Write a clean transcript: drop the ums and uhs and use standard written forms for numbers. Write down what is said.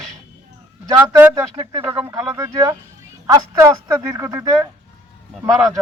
যাতে দেশনেত্রী বেগম খালেদা জিয়া আস্তে আস্তে দীর্ঘদিতে মারা যায়।